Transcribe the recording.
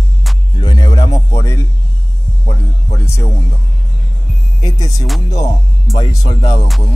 Lo enhebramos por el segundo. Este segundo va a ir soldado con